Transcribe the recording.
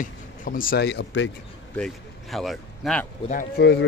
Come and say a big, big hello. Now, without further